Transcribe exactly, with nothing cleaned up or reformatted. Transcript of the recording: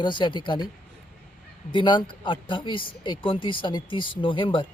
या ठिकाणी दिनांक अठ्ठावीस, एकोणतीस आणि तीस नोव्हेंबर.